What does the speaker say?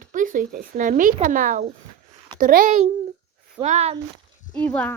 Підписуйтесь на мій канал Трейн Фан Іван.